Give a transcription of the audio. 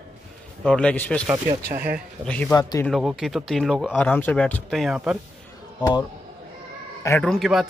और leg space काफ़ी अच्छा है। रही बात 3 लोगों की, तो 3 लोग आराम से बैठ सकते हैं यहाँ पर। और हेडरूम की बात